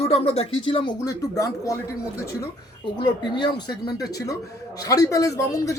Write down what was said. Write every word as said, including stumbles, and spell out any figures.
আমরা দেখিয়েছিলাম, ওগুলো একটু ব্র্যান্ড কোয়ালিটির মধ্যে ছিল, ওগুলো প্রিমিয়াম সেগমেন্টের ছিল। শাড়ি প্যালেস বামুনগাছি।